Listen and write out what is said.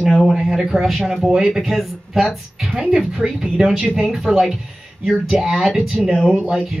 Know when I had a crush on a boy, because that's kind of creepy, don't you think, for like your dad to know like